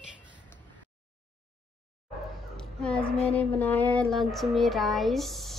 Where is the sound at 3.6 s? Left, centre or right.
Centre.